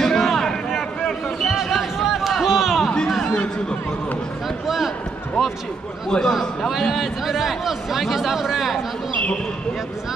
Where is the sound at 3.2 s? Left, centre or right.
Left.